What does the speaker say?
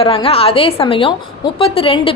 வர்றாங்க. அதே சமயம் 32.